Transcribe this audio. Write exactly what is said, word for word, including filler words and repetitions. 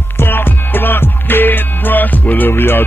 Bump, blunt, head rush. Whatever y'all.